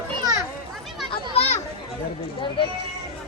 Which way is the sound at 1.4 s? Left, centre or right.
Left.